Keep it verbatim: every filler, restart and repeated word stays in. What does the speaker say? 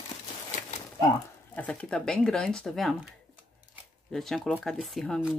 Ó, essa aqui tá bem grande, tá vendo? Já tinha colocado esse raminho.